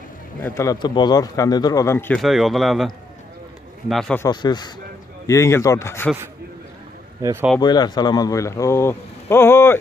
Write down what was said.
Ertalabda bozor qandaydir odam kelsa yoziladi. Narsa sotsangiz yengil tortasiz. Sog' bo'linglar, salomat bo'linglar. Oho!